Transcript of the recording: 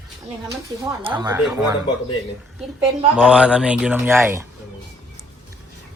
อันนี้ค่ะมันสิฮ้อนแล้ว เอามา เบรกเมื่อน้ำบอดเบรกนี่ กินเป็นบ่ บ่ตาเมงอยู่น้ำใหญ่